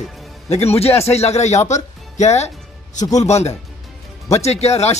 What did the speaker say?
लेकिन मुझे ऐसा ही लग रहा है यहाँ पर क्या है, स्कूल बंद है, बच्चे क्या रश।